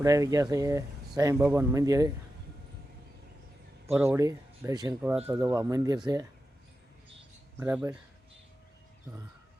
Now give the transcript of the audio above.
આપણે આવી ગયા છે સાંઈ બાબાનું મંદિરે પરોવડી દર્શન કરવા. તો જવા મંદિર છે, બરાબર. હા.